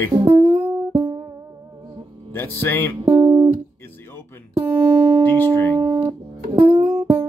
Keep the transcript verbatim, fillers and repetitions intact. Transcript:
That same is the open D string.